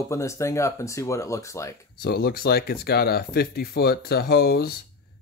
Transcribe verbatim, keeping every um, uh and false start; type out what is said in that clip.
Open this thing up and see what it looks like. So it looks like it's got a fifty foot hose.